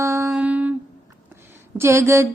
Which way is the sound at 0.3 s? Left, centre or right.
Right.